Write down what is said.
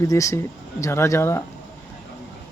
বিদেশে যারা যারা।